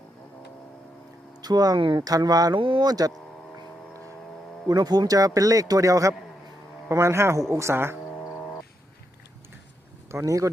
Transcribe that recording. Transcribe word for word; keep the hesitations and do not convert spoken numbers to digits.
ช่วงธันวาโน้นจะ อุณหภูมิจะเป็นเลขตัวเดียวครับ ประมาณ ห้าหก องศา ตอนนี้ก็